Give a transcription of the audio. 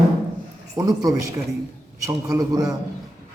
অনুপ্রবেশকারী সংখ্যালঘুরা।